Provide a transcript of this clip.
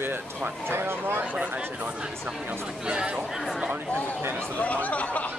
We're tight for duration. We've got 18 over, but there's nothing else we can really drop. So the only thing we can is that at the moment we've got.